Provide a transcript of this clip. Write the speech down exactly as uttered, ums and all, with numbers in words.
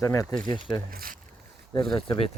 Zamiar też jeszcze zebrać sobie.